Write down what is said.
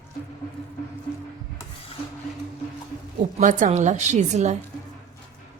उपमा चांगला शिजलाय.